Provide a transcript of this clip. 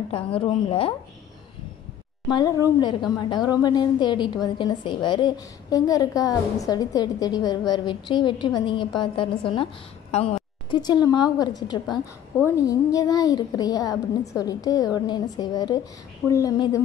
மாட்டாங்க ரூமில். மலர் ரூமில் இருக்க மாட்டாங்க. ரொம்ப நேரம் தேடிட்டு வந்துட்டு என்ன செய்வார், எங்கே இருக்கா அப்படின்னு சொல்லி தேடி தேடி வருவார். வெற்றி வெற்றி வந்து இங்கே பார்த்தாருன்னு சொன்னால் அவங்க கிச்சனில் மாவு கரைச்சிட்டு இருப்பாங்க. ஓ, நீ இங்கே தான் இருக்கிறியா அப்படின்னு சொல்லிட்டு உடனே என்ன செய்வார், உள்ள மெது.